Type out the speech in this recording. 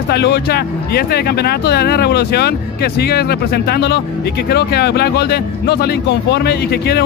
Esta lucha y este campeonato de Arena Revolución que sigue representándolo y que creo que Black Golden no sale inconforme y que quiere.